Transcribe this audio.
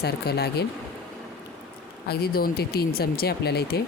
सारखं लागेल. अगदी 2 ते 3 चमचे आपल्याला इथे.